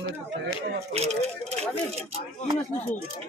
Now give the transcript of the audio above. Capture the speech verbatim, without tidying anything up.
কি মাছ?